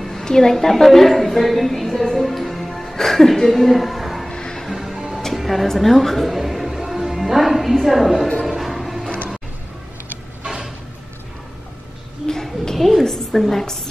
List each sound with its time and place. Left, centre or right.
0.2 s a woman's voice: centre
4.3 s music: left
4.6 s music: centre
5.3 s music: centre
5.8 s a woman's voice: centre
8.5 s music: centre
12.3 s a sound: centre
12.7 s a sound: centre